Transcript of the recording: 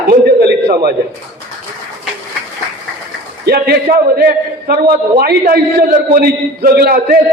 म्हणजे दलित समाज आहे. या देशामध्ये सर्वात वाईट आयुष्य जर कोणी जगलं असेल.